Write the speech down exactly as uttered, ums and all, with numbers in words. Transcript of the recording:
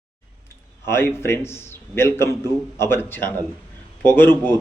Hi friends, welcome to our channel. Pogarubothu.